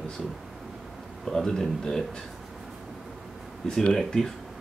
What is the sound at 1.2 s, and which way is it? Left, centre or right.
Speech, centre.